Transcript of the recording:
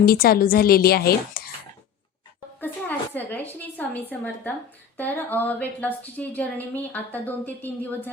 थंडी चालू झालेली आहे. कसे आहात सगळे? श्री स्वामी समर्थ. तर वेट लॉसची जर्नी मी आता 2 ते 3 दिवस.